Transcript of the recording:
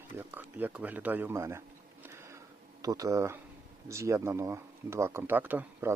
Як виглядає в мене. Тут з'єднано два контакти.